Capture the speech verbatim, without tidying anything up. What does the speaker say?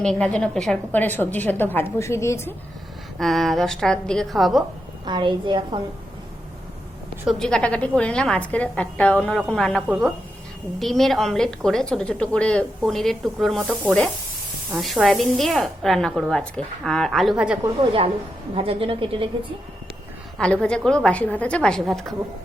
মেঘনার জন্য প্রেশার কুকারে সবজি সেদ্ধ ভাত বসিয়ে দিয়েছি, দশটার দিকে খাওয়াবো। আর এই যে এখন সবজি কাটাকাটি করে নিলাম। আজকের একটা অন্যরকম রান্না করব, ডিমের অমলেট করে ছোট ছোট করে পনিরের টুকরোর মতো করে সয়াবিন দিয়ে রান্না করবো আজকে। আর আলু ভাজা করবো, ওই যে আলু ভাজার জন্য কেটে রেখেছি, আলু ভাজা করবো। বাসি ভাত আছে, বাসি ভাত খাবো।